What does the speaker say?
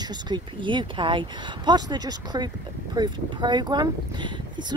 Trust Group UK, part of the Just Group approved programme. This